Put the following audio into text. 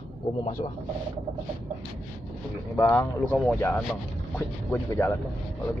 Gue mau masuk ah. Begini bang, lu kan mau jalan bang, gue juga jalan bang. Kalau